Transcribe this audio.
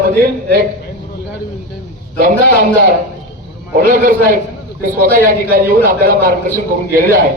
मधील एक दमदार आमदार पडळकर साहेब ते स्वतः या ठिकाणी येऊन आपल्याला मार्गदर्शन करून गेलेले आहे.